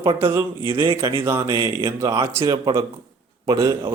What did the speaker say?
பட்டதும் இதே கனிதானே என்று ஆச்சரியப்படு.